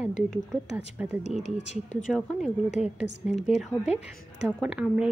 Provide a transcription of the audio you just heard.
আর 2 টুকরো তেজপাতা দিয়ে দিয়েছি। তো যখন এগুলো থেকে একটা স্মেল বের হবে তখন আমরা